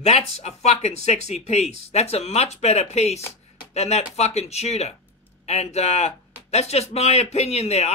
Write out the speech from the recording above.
That's a fucking sexy piece. That's a much better piece than that fucking Tudor. And that's just my opinion there.